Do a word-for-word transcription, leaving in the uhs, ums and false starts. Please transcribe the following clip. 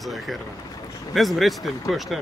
Zove Herman. Ne znam, recite mi ko je šta je.